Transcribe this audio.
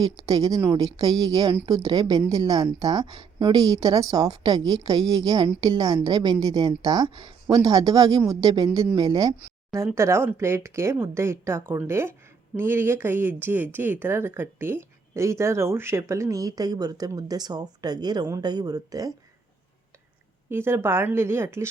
ಹಿಟ್ಟು ತೆಗೆದು ನೋಡಿ, ಕೈಗೆ ಅಂಟಿದ್ರೆ ಬೆಂದಿಲ್ಲ ಅಂತ. ನೋಡಿ, ಈ ಥರ ಸಾಫ್ಟಾಗಿ ಕೈಗೆ ಅಂಟಿಲ್ಲ ಅಂದರೆ ಬೆಂದಿದೆ ಅಂತ. ಒಂದು ಹದವಾಗಿ ಮುದ್ದೆ ಬೆಂದಿದ ಮೇಲೆ ನಂತರ ಒಂದು ಪ್ಲೇಟ್ಗೆ ಮುದ್ದೆ ಹಿಟ್ಟು ಹಾಕ್ಕೊಂಡು ನೀರಿಗೆ ಕೈ ಹೆಜ್ಜೆ ಹೆಜ್ಜೆ ಈ ಥರ ಕಟ್ಟಿ, ಈ ಥರ ರೌಂಡ್ ಶೇಪಲ್ಲಿ ನೀಟಾಗಿ ಬರುತ್ತೆ ಮುದ್ದೆ, ಸಾಫ್ಟಾಗಿ ರೌಂಡಾಗಿ ಬರುತ್ತೆ. ಈ ಥರ ಬಾಣಲಿಲಿ ಅಟ್ಲೀಸ್ಟ್.